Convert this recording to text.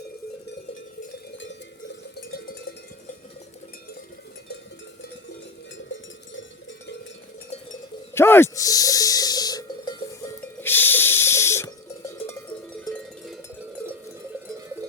Keç.